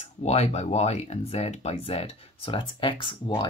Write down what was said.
Y by Y, and Z by Z. So that's X, Y,